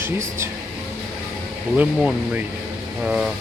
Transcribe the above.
6. Лимонний.